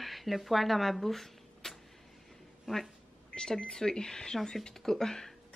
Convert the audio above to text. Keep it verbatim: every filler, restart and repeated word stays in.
Le poil dans ma bouffe. Ouais, je suis habituée. J'en fais plus de cas.